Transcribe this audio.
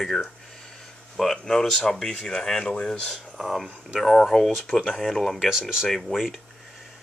Bigger. But notice how beefy the handle is. There are holes put in the handle, I'm guessing to save weight.